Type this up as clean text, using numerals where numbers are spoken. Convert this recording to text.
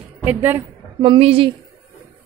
ایدھر ممی جی۔